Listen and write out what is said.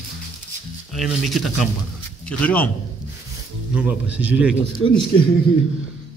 Einam į kitą kampą. Keturiom. Nu va, pasižiūrėkit.